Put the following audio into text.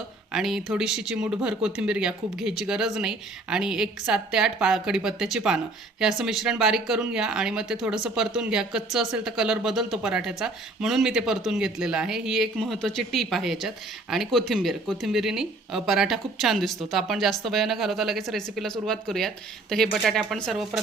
आणि थोडीशी चिमूटभर कोथिंबीर घ्या, खूप घ्यायची गरज नाही. आणि एक 7 ते 8 कढीपत्त्याची पानं. हे असं मिश्रण बारीक करून घ्या आणि मग ते थोडंसं परतून घ्या. कच्चं असेल तर कलर बदलतो पराठ्याचा, म्हणून मी ते परतून घेतलेलं आहे. ही एक महत्त्वाची टीप आहे याच्यात. आणि कोथिंबीरीने पराठा खूप छान दिसतो. तर आपण जास्त वेळ न घालवता लगेच रेसिपीला सुरुवात करूयात. तर हे बटाटे आपण सर्वप्रथम